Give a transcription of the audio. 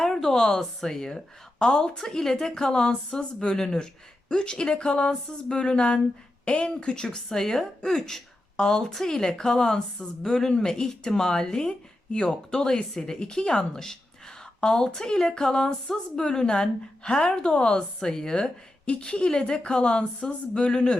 Doğal sayı 6 ile de kalansız bölünür. 3 ile kalansız bölünen en küçük sayı 3. 6 ile kalansız bölünme ihtimali yok. Dolayısıyla 2 yanlış. 6 ile kalansız bölünen her doğal sayı 2 ile de kalansız bölünür.